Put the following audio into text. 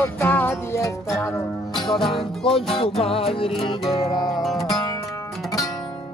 Adiestrados no dan con su madriguera.